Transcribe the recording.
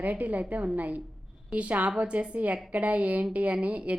వెరైటీలు అయితే ఉన్నాయి. ఈ షాప్ వచ్చేసి ఎక్కడ ఏంటి అని.